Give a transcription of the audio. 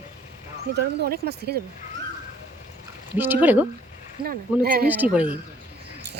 এই জলের মধ্যে অনেক মাছ থেকে যাবে। বৃষ্টি পড়ে গো? না না। মনে হচ্ছে বৃষ্টি পড়ে।